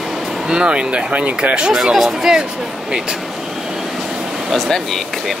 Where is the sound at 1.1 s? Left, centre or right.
Right.